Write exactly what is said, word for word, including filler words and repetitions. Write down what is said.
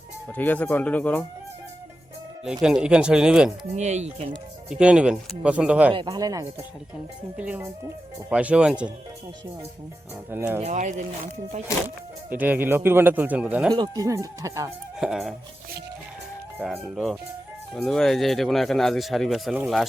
তো ঠিক আছে, কন্টিনিউ করো। এখানে এখানে শাড়ি নেবেন? নিয়ে এইখানে। এখানে নেবেন, পছন্দ হয়? ভালো লাগে তো শাড়ি কেন, সিম্পলের মধ্যে। ও, পয়সাও আনছেন? পয়সাও আনছেন। ও, তাহলে নেওয়ার জন্য আনছেন পয়সা। এটা কি লক্ষ্মীর ভান্ডার তুলছেন বোধ হয় না? লক্ষ্মী ভান্ডার টাকা। হ্যাঁ, কাণ্ড। বন্ধু ভাই, এই যে এটা কোনো এখানে আজকে শাড়ি বেচালাম লাস্ট।